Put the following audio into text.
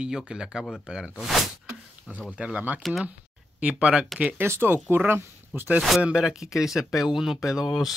Que le acabo de pegar. Entonces vamos a voltear la máquina. Y para que esto ocurra, ustedes pueden ver aquí que dice P1, P2.